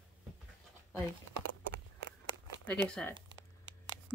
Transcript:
Like I said,